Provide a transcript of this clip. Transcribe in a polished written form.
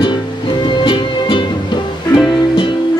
(no speech)